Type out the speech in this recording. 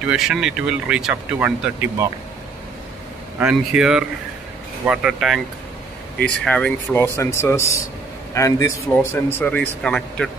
Situation, it will reach up to 130 bar. And here water tank is having flow sensors, and this flow sensor is connected